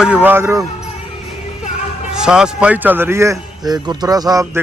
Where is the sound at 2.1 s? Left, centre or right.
Centre.